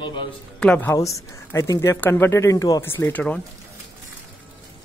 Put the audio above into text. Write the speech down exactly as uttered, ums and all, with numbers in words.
Clubhouse. I think they have converted into office later on.